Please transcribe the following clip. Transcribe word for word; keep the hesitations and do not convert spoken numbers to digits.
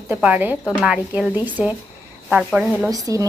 পারে। তো নারিকেল দিছে, তারপরে হলো চিনি।